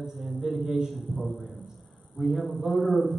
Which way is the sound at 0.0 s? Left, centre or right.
Centre.